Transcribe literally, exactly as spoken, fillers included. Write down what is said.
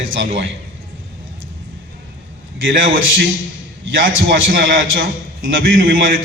चालू आहे. गेल्या वर्षी याच वाचनालयाच्या नवीन इमारती.